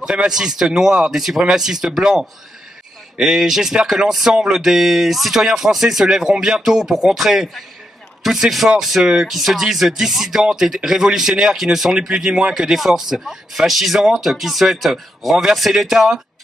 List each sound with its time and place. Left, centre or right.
0.0 s a man's voice: centre